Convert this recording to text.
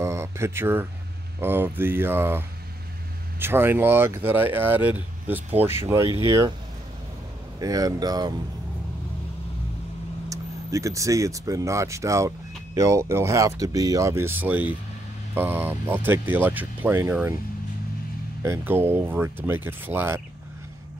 A picture of the chine log that I added, this portion right here, and you can see it's been notched out. It'll have to be, obviously, I'll take the electric planer and go over it to make it flat.